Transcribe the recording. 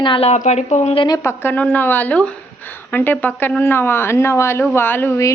అలా పడిపోగానే పక్కనున్న వాళ్ళు, అంటే పక్కనున్న అన్న వాళ్ళు.